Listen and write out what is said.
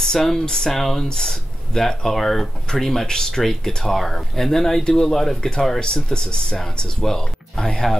Some sounds that are pretty much straight guitar. And then I do a lot of guitar synthesis sounds as well. I have